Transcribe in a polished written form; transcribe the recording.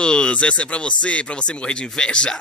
Essa é pra você morrer de inveja.